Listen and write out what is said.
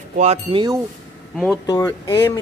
4000, motor